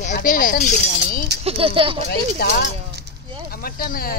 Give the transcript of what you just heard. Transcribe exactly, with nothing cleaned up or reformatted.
அது பேர் என்ன? Mutton biryani, raita, mutton.